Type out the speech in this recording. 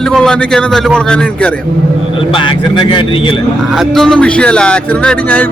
കൊള്ളാണ്ടിരിക്കാനും തല്ല് കൊടുക്കാനും എനിക്കറിയാം. ആക്സിഡന്റ് ഒക്കെ ആയിട്ടിരിക്കല്ലേ? അതൊന്നും വിഷയമല്ല. ആക്സിഡന്റ് ആയിട്ട് ഞാൻ.